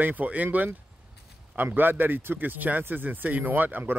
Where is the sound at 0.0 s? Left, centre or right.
Right.